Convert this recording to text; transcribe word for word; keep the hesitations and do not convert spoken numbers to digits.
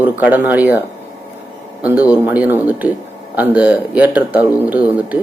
ஒரு கடனாளியாக வந்து ஒரு மனிதனை வந்துட்டு அந்த ஏற்றத்தாழ்வுங்கிறது வந்துட்டு.